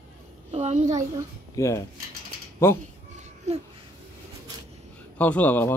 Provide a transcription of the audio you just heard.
আমি যাই না। কে? বউ। ফাও সোজা করো।